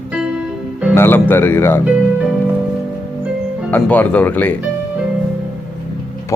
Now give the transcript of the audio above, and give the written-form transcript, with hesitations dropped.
நலம் தருகிறார். அன்பார்ந்தவர்களே,